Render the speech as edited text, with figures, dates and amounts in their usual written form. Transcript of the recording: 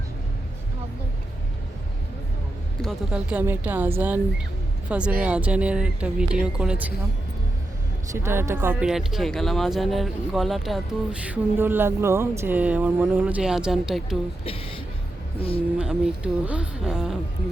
গতকালকে আমি একটা আজান, ফজরের আজানের একটা ভিডিও করেছিলাম, সেটা একটা কপিরাইট খেয়ে গেলাম। আজানের গলাটা এত সুন্দর লাগলো যে আমার মনে হলো যে আজানটা একটু আমি একটু।